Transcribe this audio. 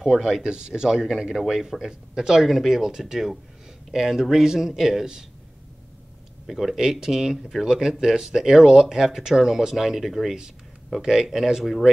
Port height is all you're going to get away for. That's all you're going to be able to do. And the reason is, we go to 18, if you're looking at this, the air will have to turn almost 90 degrees, okay? And as we